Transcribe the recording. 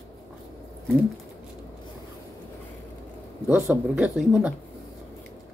Dos hamburguesas en una.